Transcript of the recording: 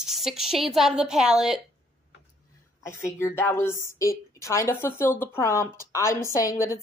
6 shades out of the palette. I figured that was, it kind of fulfilled the prompt. I'm saying that it's